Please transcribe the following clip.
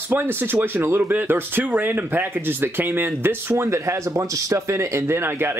Explain the situation a little bit. There's two random packages that came in. This one that has a bunch of stuff in it, and then I got